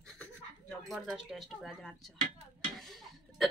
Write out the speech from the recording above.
ଜବରଦସ୍ତ ଟେଷ୍ଟ ପୁରା ଆଜି ମାଛ।